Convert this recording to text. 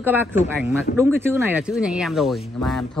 Các bác chụp ảnh mà đúng cái chữ này là chữ nhà em rồi mà.